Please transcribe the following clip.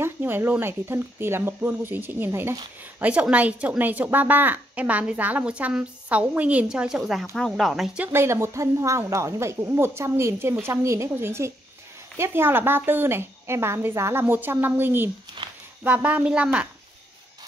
Nhưng mà lô này thì thân cực kỳ là mập luôn, cô chú anh chị nhìn thấy này. Đấy, chậu này chậu 33 em bán với giá là 160.000 cho chậu giải học hoa hồng đỏ này. Trước đây là một thân hoa hồng đỏ như vậy cũng 100.000, trên 100.000 đấy cô chú anh chị. Tiếp theo là 34 này, em bán với giá là 150.000. Và 35 ạ.